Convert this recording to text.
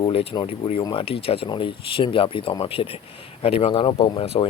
ကိုလည်းကျွန်တော်ဒီဗီဒီယိုမှာအတိအကျကျွန်တော်လေးရှင်းပြပေးသွားမှာဖြစ်တယ်အဲဒီမှာကတော့ပုံမှန်ဆို။